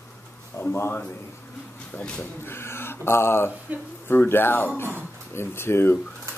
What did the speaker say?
Amani, something, through doubt into